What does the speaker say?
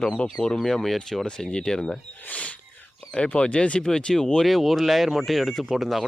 ரொம்ப பொறுமையாக முயற்சியோடு செஞ்சிட்டே இருந்தேன். இப்போ ஜேசிபி வச்சு ஒரே ஒரு லேயர் மட்டும் எடுத்து போட்டிருந்தா கூட.